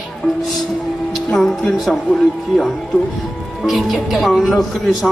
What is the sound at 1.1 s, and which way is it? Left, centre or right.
Speech, centre.